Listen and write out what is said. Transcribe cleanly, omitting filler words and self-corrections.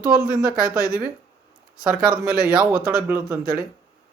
ಕುತೂಹಲದಿಂದ ಕಾಯ್ತಾ ಇದ್ದೀವಿ, ಸರ್ಕಾರದ ಮೇಲೆ ಯಾವ ಒತ್ತಡ ಬೀಳುತ್ತೆ ಅಂತೇಳಿ.